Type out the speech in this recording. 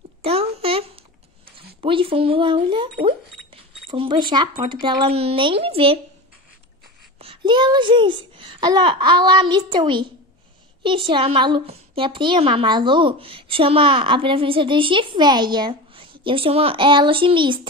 Então, né? Ui, vamos lá olhar. Ui, vamos fechar a porta pra ela nem me ver. Ali ela, gente. Ela, a Mystery. Gente, a Malu, minha prima, a Malu, chama a professora de véia. E eu chamo ela de Mystery.